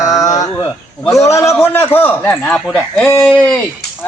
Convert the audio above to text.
ડોળા નાખો નાખો. લે ના ફોટા એ.